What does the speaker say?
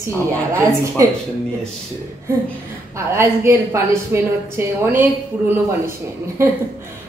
আর আজকের পানিশমেন্ট হচ্ছে অনেক পুরনো পানিশমেন্ট।